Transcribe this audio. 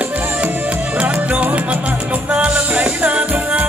รักน้องมาตั้งนมนานและไถนาทำงา